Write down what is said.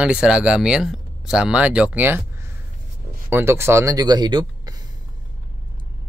Diseragamin sama joknya. Untuk soundnya juga hidup.